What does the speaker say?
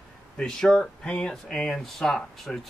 The shirt, pants, and socks. So